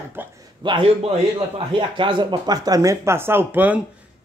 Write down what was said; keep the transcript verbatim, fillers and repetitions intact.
Varrer o banheiro, varrer a casa, o apartamento, passar o pano.